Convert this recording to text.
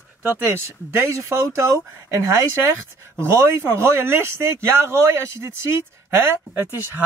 Dat is deze foto. En hij zegt, Roy van Royalistic. Ja Roy, als je dit ziet, hè? Het is